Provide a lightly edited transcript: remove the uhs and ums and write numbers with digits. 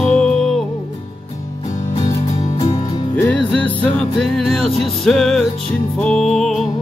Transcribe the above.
Is there something else you're searching for?